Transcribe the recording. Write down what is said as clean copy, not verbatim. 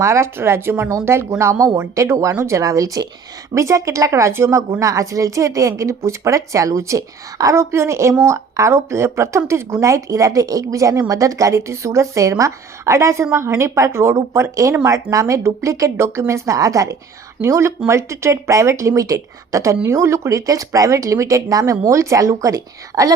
મહારાષ્ટ્ર રાજ્યોમાં નોંધાયેલ ગુનાઓમાં વોન્ટેડ હોવાનું જણાવેલ છે. બીજા કેટલાક રાજ્યોમાં ગુના આચરેલ છે, તે અંગેની પૂછપરછ ચાલુ છે. આરોપીઓની એમઓ: આરોપીઓએ પ્રથમથી જ ગુનાહિત ઈરાદે એકબીજાની મદદગારીથી સુરત શહેરમાં અડાજણમાં હની પાર્ક રોડ ઉપર એન માર્ટ નામે ડુપ્લિકેટ ડોક્યુમેન્ટ્સના આધારે new look Multitrade private limited તથા new look retails private limited નામે મોલ ચાલુ કરી અલગ.